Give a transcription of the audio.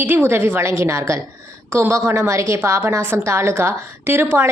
நிதி உதவி வழங்கினார்கள். கும்பகோணம் அருகே பாபநாசம் தாலுகா திருப்பாலை.